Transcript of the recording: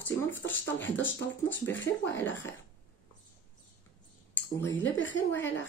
أختي ما نفطرش حتى 11 حتى 12، بخير وعلى خير، والله الا بخير وعلى.